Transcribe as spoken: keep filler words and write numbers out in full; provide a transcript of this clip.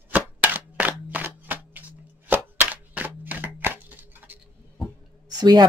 So we have